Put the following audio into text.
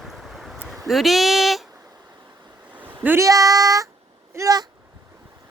누리, 누리야, 일로 와.